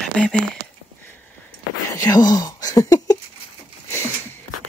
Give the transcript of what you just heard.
拜拜。肉。